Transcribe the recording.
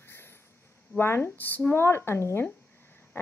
1 small onion.